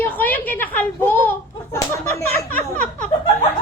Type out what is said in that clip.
Ayoko yung kinakalbo. Sama na leeg mo.